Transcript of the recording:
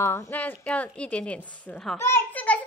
那要一点点吃哈。对，这个是。